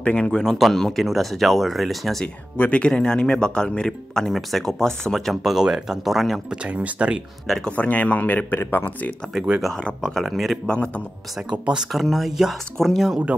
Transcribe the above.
Pengen gue nonton, mungkin udah sejak awal rilisnya sih. Gue pikir ini anime bakal mirip anime Psycho-Pass, semacam pegawai kantoran yang pecahin misteri. Dari covernya emang mirip-mirip banget sih, tapi gue gak harap bakalan mirip banget sama Psycho-Pass karena ya skornya udah